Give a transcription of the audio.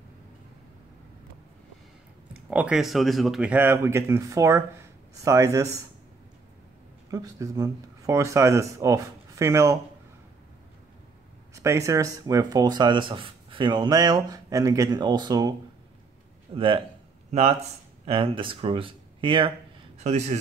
Okay, so this is what we have. We get in four sizes. Oops, this one. Four sizes of female spacers. We have four sizes of female male, and we get in also the nuts and the screws here. So this is